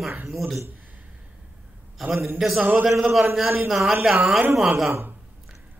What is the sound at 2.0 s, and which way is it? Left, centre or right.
A man's voice, centre.